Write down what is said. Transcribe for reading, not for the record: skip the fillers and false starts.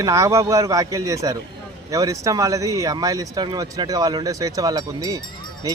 నాగబాబు గారు వ్యాఖ్యలు చేశారు, ఎవరి ఇష్టం వాళ్ళది, అమ్మాయిల ఇష్టం వచ్చినట్టుగా వాళ్ళు ఉండే స్వేచ్ఛ వాళ్ళకు ఉంది.